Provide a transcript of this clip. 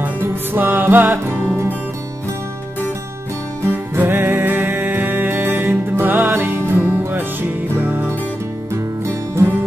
Vārdu slavētu. Ved mani drošībā.